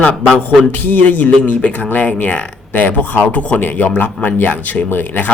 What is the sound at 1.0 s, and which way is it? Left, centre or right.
Speech, left.